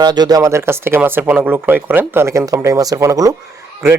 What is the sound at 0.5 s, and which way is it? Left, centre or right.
Speech, right.